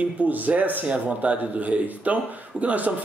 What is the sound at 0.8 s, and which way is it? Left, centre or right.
A man's voice, right.